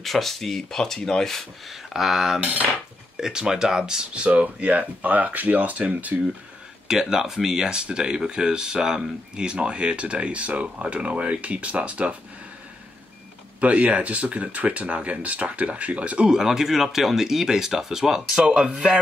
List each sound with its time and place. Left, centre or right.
0.0 s speech: centre
1.7 s speech: centre
4.1 s speech: right
6.9 s speech: centre; by 12.2 s right
13.6 s speech: right
16.3 s speech: centre
18.3 s speech: right